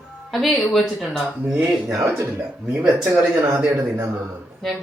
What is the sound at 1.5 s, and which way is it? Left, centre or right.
Speech, centre.